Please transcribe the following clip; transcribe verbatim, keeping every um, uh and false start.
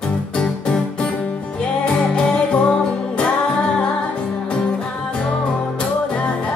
Yeah, こんな。